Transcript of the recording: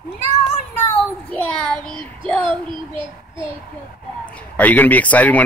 No, no, Daddy, don't even think about it. Are you going to be excited when